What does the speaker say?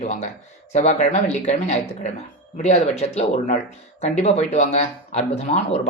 வாங்க. செவ்வாய்க்கிழமை, வெள்ளிக்கிழமை, ஞாயிற்றுக்கிழமை. முடியாத பட்சத்தில் ஒரு நாள் கண்டிப்பாக போயிட்டு வாங்க. அற்புதமான ஒரு